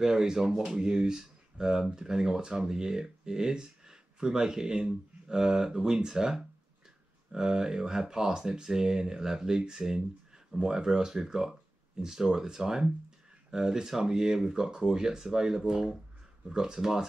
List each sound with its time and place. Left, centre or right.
0.0 s speech: centre